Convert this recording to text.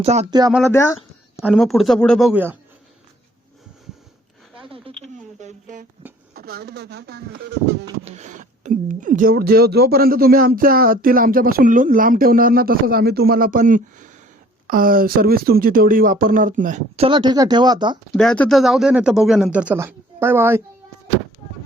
तुमचा हत्ती आम्हाला द्या आणि मग पुढचं पुढे बघूया. त्यासाठी सर एकदा वाट बघा, त्यानंतर डिसिजन घ्यायचा. जोपर्यंत तुम्ही आमच्या हत्तीला आमच्यापासून लांब ठेवणार ना, तसंच आम्ही तुम्हाला पण सर्व्हिस तुमची तेवढी वापरणारच नाही. चला ठीक आहे, ठेवा आता. द्यायचं तर जाऊ दे, नाही तर बघूया नंतर. चला, बाय बाय.